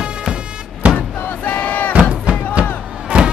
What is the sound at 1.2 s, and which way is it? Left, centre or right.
Crowd, left.